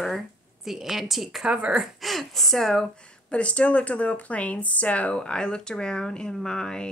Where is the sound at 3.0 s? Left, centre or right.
Left.